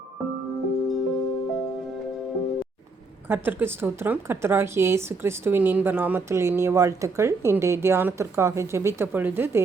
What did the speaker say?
கர்த்தருக்கு ஸ்தோத்திரம். கர்த்தராகிய இயேசு கிறிஸ்துவின் இன்ப நாமத்தில் இனிய வாழ்த்துக்கள். இன்றைய தியானத்திற்காக ஜெபித்த பொழுது